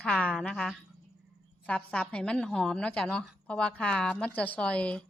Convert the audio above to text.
ข่านะคะ สับๆ ให้มันหอมเนาะจ้ะเนาะ เพราะว่าข่ามันจะซอย